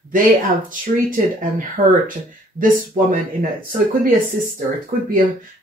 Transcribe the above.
They have treated and hurt this woman in a, so it could be a sister, it could be a